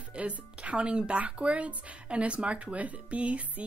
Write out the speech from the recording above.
Is counting backwards and is marked with B, C,